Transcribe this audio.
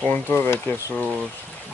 Punto de que sus